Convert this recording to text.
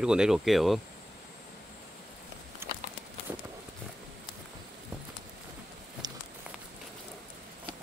그리고 내려올게요.